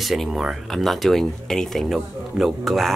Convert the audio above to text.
Anymore. I'm not doing anything. No, no glass.